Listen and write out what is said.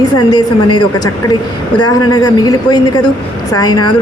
సందేశం అనేది ఒక చక్కటి ఉదాహరణగా మిగిలిపోయింది కదూ. సాయినాథుడు.